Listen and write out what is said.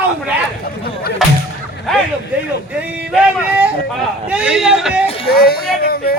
தெய்வம் தெய்வம் தெய்வமே தெய்வமே. தெய்வமே.